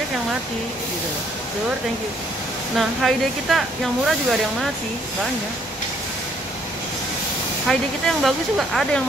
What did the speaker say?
Yang mati gitu loh. Sure, thank you. Nah, high day kita yang murah juga ada yang mati, banyak. High day kita yang bagus juga ada yang